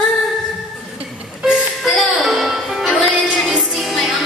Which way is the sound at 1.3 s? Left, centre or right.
Centre.